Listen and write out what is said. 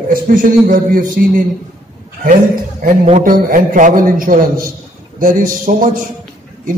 Especially what we have seen in health and motor and travel insurance, there is so much.